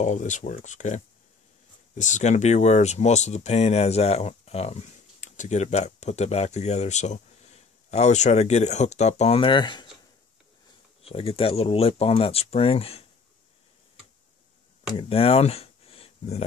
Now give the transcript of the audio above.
All this works, okay? This is going to be where most of the pain is at to get it back, put that back together. So I always try to get it hooked up on there. So I get that little lip on that spring, bring it down, and then